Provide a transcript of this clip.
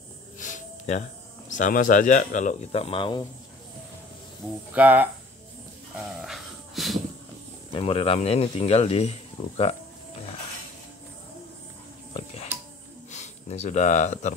Ya, sama saja kalau kita mau buka memori RAM-nya ini tinggal dibuka ya. Oke, ini sudah.